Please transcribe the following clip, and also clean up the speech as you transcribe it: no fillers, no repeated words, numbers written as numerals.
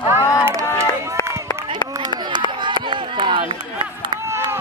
Good job.